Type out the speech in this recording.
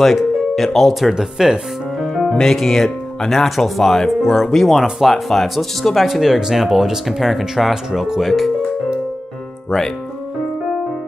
Like it altered the fifth, making it a natural five, where we want a flat five. So let's just go back to the other example and just compare and contrast real quick. Right.